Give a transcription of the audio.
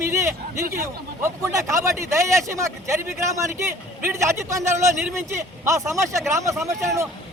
ఇది దీనికి ఒప్పుకుంటాం. కాబట్టి దయచేసి మా జరిబి గ్రామానికి బ్రిడ్జ్ అతి తొందరలో నిర్మించి మా సమస్య, గ్రామ సమస్యలను.